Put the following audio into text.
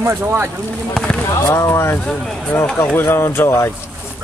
Ah, ma non travagghiu.